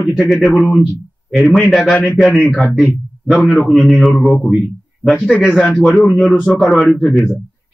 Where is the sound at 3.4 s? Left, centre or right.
Centre.